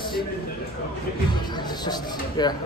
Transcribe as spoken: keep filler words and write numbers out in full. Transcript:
It's just, yeah.